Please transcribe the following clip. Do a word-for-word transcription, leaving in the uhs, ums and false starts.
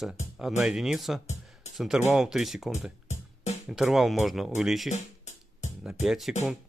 Одна единица с интервалом три секунды. Интервал можно увеличить на пять секунд.